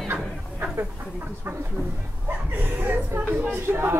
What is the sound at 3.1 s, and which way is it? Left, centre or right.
Speech, right.